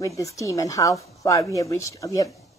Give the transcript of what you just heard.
With this team and how far we have reached. We have.